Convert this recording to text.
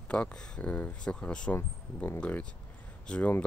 Так, все хорошо, будем говорить. Живем.